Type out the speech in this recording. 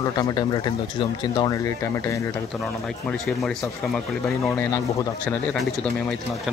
టమాటా ఏం రేట్ అయిందో చూద్దాం. చింతామణి ಟೊಮೆಟೊ ಏನು ರೇಟ್ ಆಗುತ್ತೆ ನೋಡೋಣ. ಲೈಕ್ ಮಾಡಿ, ಶೇರ್ ಮಾಡಿ, ಸಬ್ಸ್ಕ್ರೈಬ್ ಮಾಡ್ಕೊಳ್ಳಿ. ಬನ್ನಿ ನೋಡೋಣ ಏನಾಗಬಹುದು ಆಕ್ಷನಲ್ಲಿ. రండి చూద్దాం ఏమైతుంది.